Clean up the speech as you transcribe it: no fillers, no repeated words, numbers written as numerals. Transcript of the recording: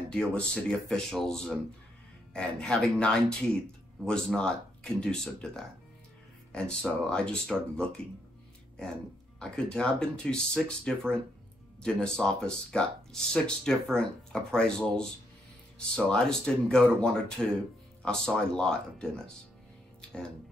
Deal with city officials, and having 9 teeth was not conducive to that. And so I just started looking, and I could tell I've been to 6 different dentist's office, got 6 different appraisals. So I just didn't go to one or two. I saw a lot of dentists. And